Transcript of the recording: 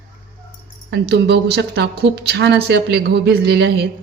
आणि तुम्ही बघू शकता खूप छान असे आपले गहू भिजलेले आहेत.